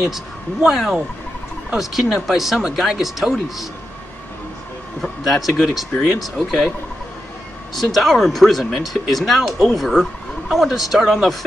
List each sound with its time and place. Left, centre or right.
0.1 s speech: centre
5.0 s a man's voice: centre
7.7 s speech: centre